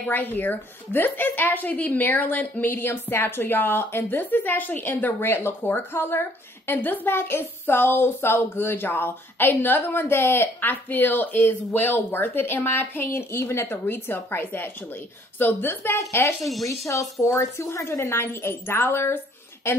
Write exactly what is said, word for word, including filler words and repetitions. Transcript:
Right here. This is actually the Maryland medium satchel, y'all, and this is actually in the red liqueur color. And this bag is so, so good, y'all. Another one that I feel is well worth it in my opinion, even at the retail price, actually. So this bag actually retails for two hundred ninety-eight dollars. And